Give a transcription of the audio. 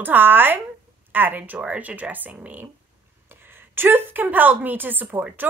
Time, added George, addressing me. Truth compelled me to support George.